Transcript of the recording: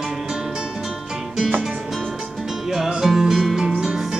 君や。